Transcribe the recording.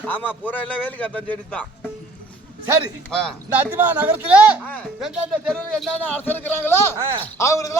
ஆமா, பூரா எல்லாம் வேலைக்கு அதான் செடி தான். சரி, இந்த அத்திமா நகரத்துல எந்தெந்த தெருவில் என்னென்ன அரசர் இருக்கிறாங்களோ அவங்களுக்கு.